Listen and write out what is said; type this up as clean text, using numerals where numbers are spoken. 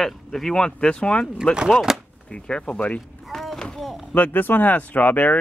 If you want this one, look, whoa, be careful, buddy. Look, this one has strawberry.